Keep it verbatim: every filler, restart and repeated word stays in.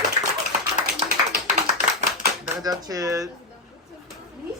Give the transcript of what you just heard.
দেখা যাচ্ছে।